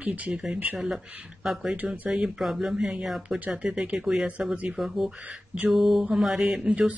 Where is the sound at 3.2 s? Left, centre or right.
Right.